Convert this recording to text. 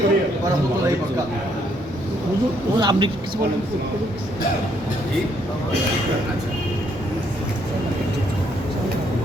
ওয়া রাহমাতুল্লাহি ওয়া বারাকাতুহু। আপনি কিছু বলেন।